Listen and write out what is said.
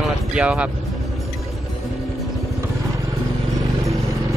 รถเกี่ยวครับ